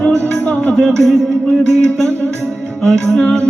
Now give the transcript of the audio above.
ഉന്മാദ വിസ്മൃതി തൻ അജ്ഞാത.